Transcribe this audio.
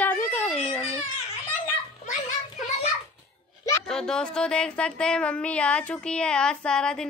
अभी कहाँ रही मम्मी? तो दोस्तों देख सकते हैं मम्मी आ चुकी है। आज सारा दिन।